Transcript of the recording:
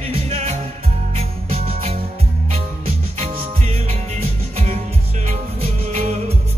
I still need her so.